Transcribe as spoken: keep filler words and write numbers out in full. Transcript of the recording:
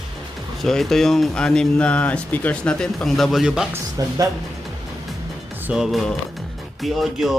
So ito yung anim na speakers natin pang W box, dagdag. So P-Audio.